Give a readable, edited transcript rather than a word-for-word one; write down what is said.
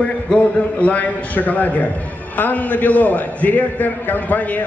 Golden Line Шоколаде. Анна Белова, директор компании.